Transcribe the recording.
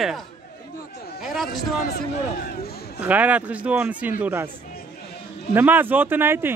G'ayrat G'ijduvoni Sindurasi. G'ayrat G'ijduvoni Sindurasi. Nima zotini ayting?